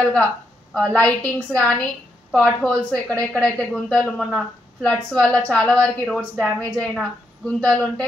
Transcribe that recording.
Lightings కానీ, pot holes ఎక్కడెక్కడైతే గుంతలు మొన్న ఫ్లడ్స్ వల్ల చాలా వరకు రోడ్స్ డ్యామేజ్ అయిన గుంతలు ఉంటే.